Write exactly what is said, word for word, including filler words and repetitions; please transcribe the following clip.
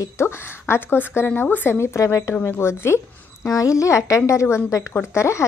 ಇತ್ತು. ಅದಕ್ಕೋಸ್ಕರ ನಾವು ಸೆಮಿ ಪ್ರೈವೇಟ್ ರೂಮಿಗೆ ಹೋದ್ವಿ. ಇಲ್ಲಿ ಅಟೆಂಡರಿಗೆ ಒಂದು ಬೆಡ್ ಕೊಡ್ತಾರೆ.